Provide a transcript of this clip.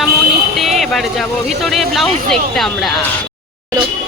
নিতে এবার যাব ভিতরে ব্লাউজ দেখতে আমরা।